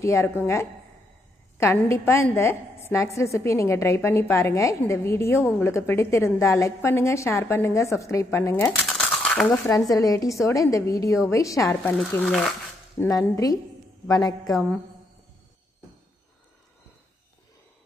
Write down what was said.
இருக்குங்க. கண்டிப்பாக இந்த ஸ்நாக்ஸ் ரெசிபியை நீங்கள் ட்ரை பண்ணி பாருங்கள். இந்த வீடியோ உங்களுக்கு பிடித்திருந்தால் லைக் பண்ணுங்கள், ஷேர் பண்ணுங்கள், சப்ஸ்கிரைப் பண்ணுங்கள். உங்கள் ஃப்ரெண்ட்ஸ் ரிலேட்டிவ்ஸோடு இந்த வீடியோவை ஷேர் பண்ணிக்கோங்க. நன்றி, வணக்கம்.